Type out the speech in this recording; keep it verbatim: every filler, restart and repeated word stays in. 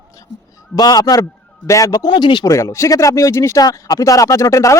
বা আপনার ব্যাগ বা কোনো জিনিস পড়ে গেল, সেক্ষেত্রে আপনি ওই জিনিসটা, আপনি তো আর আপনার জন্য ট্রেন দাঁড়াবে।